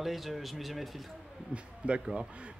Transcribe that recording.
Je mets jamais de filtre. D'accord.